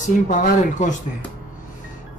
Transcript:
Sin pagar el coste.